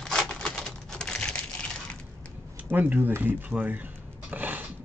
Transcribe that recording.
When do the Heat play?